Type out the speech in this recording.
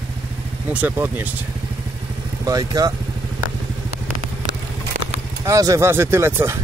Muszę podnieść bajka. A że waży tyle co